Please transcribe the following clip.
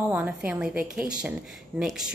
On a family vacation. Make sure